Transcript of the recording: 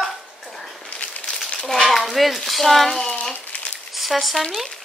With some sesame.